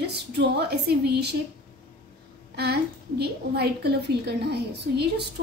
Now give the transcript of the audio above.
Just draw ऐसे V shape and ये white colour fill करना है। सो ये जो